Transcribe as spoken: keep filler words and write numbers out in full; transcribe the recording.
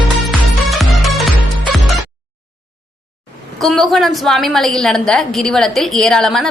கும்பகோணம் சுவாமிமலையில் நடந்த கிரிவலத்தில் ஏராளமான.